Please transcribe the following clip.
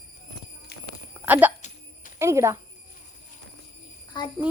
അതാ എനിക്കിടാ. നീ.